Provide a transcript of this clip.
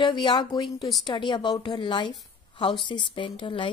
We are going to study about her life, how she spent her life.